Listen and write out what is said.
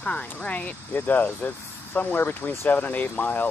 Time, right? It does. It's somewhere between 7 and 8 miles.